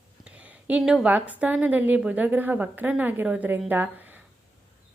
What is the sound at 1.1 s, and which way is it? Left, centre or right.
A woman's voice, right.